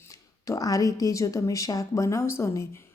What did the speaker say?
તો આ રીતે જો તમે શાક બનાવશો ને.